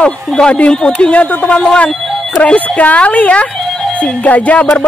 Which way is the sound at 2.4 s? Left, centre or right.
Left.